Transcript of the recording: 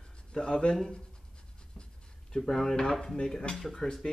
The oven to brown it up, make it extra crispy.